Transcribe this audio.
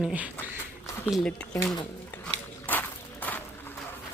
ഇല്ലെത്തിക്കാൻ.